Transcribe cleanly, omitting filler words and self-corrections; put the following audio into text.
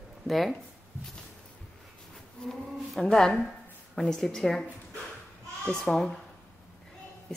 There. And then, when he sleeps here, this phone is